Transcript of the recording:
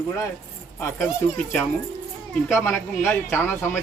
కూడా అక్కకు చూపించాము. ఇంకా మనకు ఇంకా చాలా సమస్య.